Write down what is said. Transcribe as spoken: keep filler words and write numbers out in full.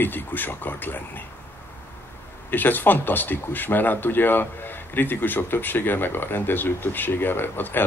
Kritikus akart lenni. És ez fantasztikus, mert hát ugye a kritikusok többsége, meg a rendezők többsége az el.